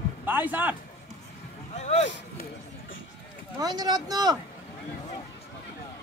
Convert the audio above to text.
22-8। Mahendra Ratna.